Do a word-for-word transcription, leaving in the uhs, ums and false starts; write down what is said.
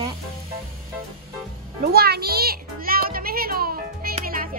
ระหว่างนี้เราจะไม่ให้รอให้เวลาเสีย